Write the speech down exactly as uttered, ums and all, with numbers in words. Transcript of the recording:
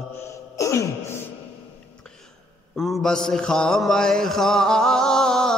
बस खामाए खा।